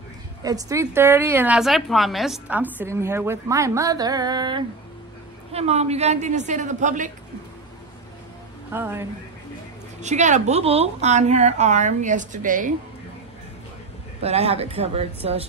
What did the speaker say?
It's 3:30, and as I promised, I'm sitting here with my mother. Hey, Mom, you got anything to say to the public? Hi. She got a boo-boo on her arm yesterday, but I have it covered, so